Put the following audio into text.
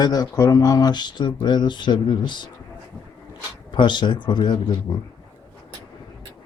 Da koruma amaçlı buraya da sürebiliriz. Parçayı koruyabilir bu.